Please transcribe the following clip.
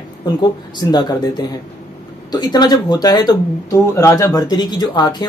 उनको जिंदा कर देते हैं। तो इतना जब होता है तो राजा भर्तृहरि की जो आंखें